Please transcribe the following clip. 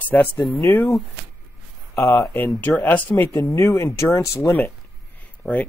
That's the new, estimate the new endurance limit, right?